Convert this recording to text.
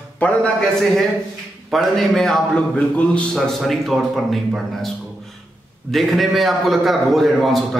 पढ़ना कैसे है? पढ़ने में आप लोग बिल्कुल सरसरी तौर पर नहीं पढ़ना इसको। देखने में आपको लगता है रोज एडवांस होता।